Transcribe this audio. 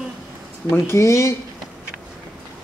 Monkey.